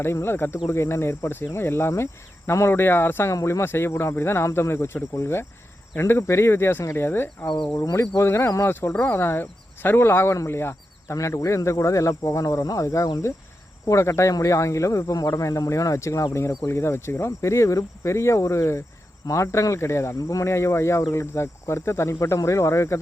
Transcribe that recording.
தடையும் இல்லை. அதை கற்றுக் கொடுக்க என்னென்ன ஏற்பாடு செய்யணுமோ எல்லாமே நம்மளுடைய அரசாங்கம் மூலிமா செய்யப்படும். அப்படி தான் நாம் தமிழர் கட்சியோட கொள்கை. ரெண்டுக்கும் பெரிய வித்தியாசம் கிடையாது. ஒரு மொழி போதுங்கிற நம்மளால் சொல்கிறோம். அதை சர்வல் ஆகணும் இல்லையா? தமிழ்நாட்டுக்குள்ளேயே இருந்தக்கூடாது, எல்லாம் போகணும் வரணும். அதுக்காக வந்து கூட கட்டாய மொழி ஆங்கிலம், விருப்பம் உடம்பு எந்த மொழி வேணால் வச்சுக்கலாம் அப்படிங்கிற கொள்கை தான் வச்சுக்கிறோம். பெரிய ஒரு மாற்றங்கள் கிடையாது. அன்புமணி ஐயா அவர்களோட கருத்தை தனிப்பட்ட முறையில் வரவேற்க.